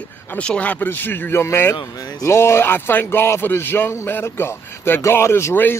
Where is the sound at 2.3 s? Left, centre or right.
Left.